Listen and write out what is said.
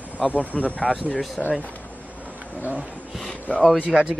Up on from the passenger side. You know, you always you have to.